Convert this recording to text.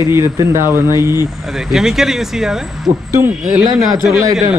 ശരീരത്തുണ്ടാവുന്ന ഈ chemical use ചെയ്യാതെ ഒട്ടും എല്ലാം നാച്ചുറൽ ആയിട്ടാണ്.